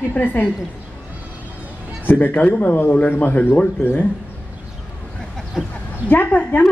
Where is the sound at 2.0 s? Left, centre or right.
Left.